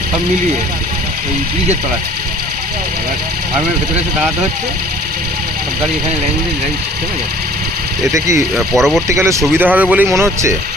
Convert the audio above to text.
সব মিলিয়ে ওই ব্রিজের তলাটা। এবার ফার্মের ভেতরে এসে দাঁড়াতে হচ্ছে, সব গাড়ি এখানে লাইন দিয়ে লাইন সিস্টেমে যাচ্ছে। এতে কি পরবর্তীকালে সুবিধা হবে বলেই মনে হচ্ছে?